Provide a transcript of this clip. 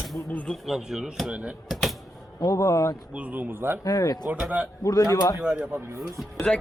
Buzluk yapıyoruz şöyle. Oba. Buzluğumuz var. Evet. Orada da Burada livar. Livar yapabiliyoruz. Özellikle.